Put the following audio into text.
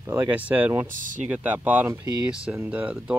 But like I said, once you get that bottom piece and the door